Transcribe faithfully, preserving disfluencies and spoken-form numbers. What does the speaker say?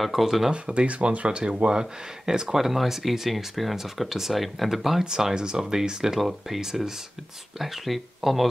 Are cold enough. These ones right here were. It's quite a nice eating experience, I've got to say. And the bite sizes of these little pieces, it's actually almost